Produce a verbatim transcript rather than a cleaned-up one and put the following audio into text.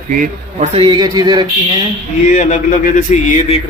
और सर ये क्या चीज़ें रखी हैं? ये अलग अलग है, जैसे ये देख।